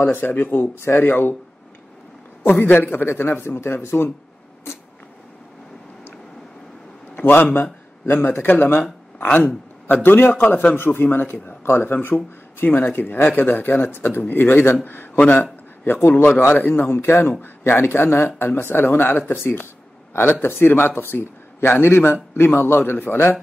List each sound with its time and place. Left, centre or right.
0.0 s a man's voice: left
2.4 s a man's voice: left
7.2 s a man's voice: left
9.2 s a man's voice: left
16.0 s a man's voice: left